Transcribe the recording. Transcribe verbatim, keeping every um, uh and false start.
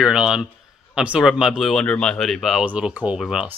And on. I'm still repping my blue under my hoodie, but I was a little cold. We went outside.